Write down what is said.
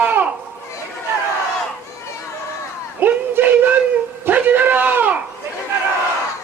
문재인은 퇴진하라!